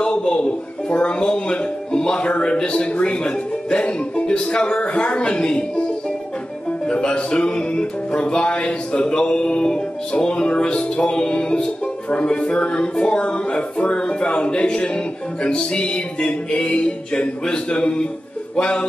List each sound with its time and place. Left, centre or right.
0.0 s music: centre
6.9 s music: centre